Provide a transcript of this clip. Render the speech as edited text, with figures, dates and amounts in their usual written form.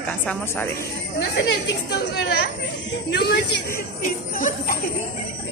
Alcanzamos a ver. No es en el TikTok, ¿verdad? No manches.